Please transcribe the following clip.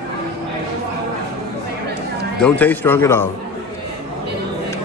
Don't taste strong at all.